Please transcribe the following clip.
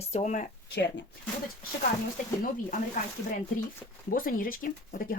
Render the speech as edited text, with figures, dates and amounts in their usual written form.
7 червня. Будуть шикарні ось такі нові американський бренд Reef, босоніжечки, отакі.